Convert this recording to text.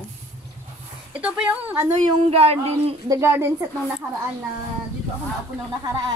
Ito po yung ano, yung garden, the garden set nung nakaraan na dito ako naupo nung nakaraan.